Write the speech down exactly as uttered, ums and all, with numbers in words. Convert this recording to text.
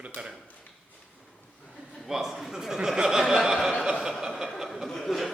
Секретарем. Вас.